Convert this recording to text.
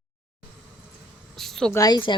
So guys.